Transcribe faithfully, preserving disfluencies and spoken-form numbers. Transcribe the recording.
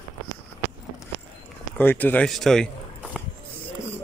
Który tutaj stoi.